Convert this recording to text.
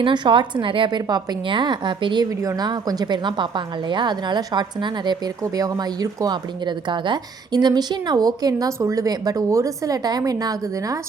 ஏன்னா ஷார்ட்ஸ் நிறையா பேர் பார்ப்பீங்க, பெரிய வீடியோனா கொஞ்சம் பேர் தான் பார்ப்பாங்க இல்லையா? அதனால ஷார்ட்ஸ்னால் நிறைய பேருக்கு உபயோகமாக இருக்கும் அப்படிங்கிறதுக்காக இந்த மிஷின் நான் ஓகேன்னு தான் சொல்லுவேன். பட் ஒரு சில டைம் என்ன ஆகுதுன்னா,